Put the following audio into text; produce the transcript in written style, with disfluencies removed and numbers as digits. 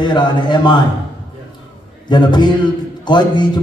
Raan ë MI. Jɛn apil kɔc juëc cï